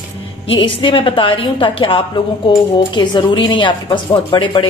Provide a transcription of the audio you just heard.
ये इसलिए मैं बता रही हूँ ताकि आप लोगों को हो कि ज़रूरी नहीं आपके पास बहुत बड़े बड़े।